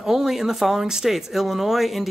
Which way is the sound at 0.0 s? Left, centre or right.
Centre.